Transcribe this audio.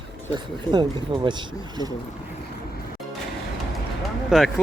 До побачення. Так.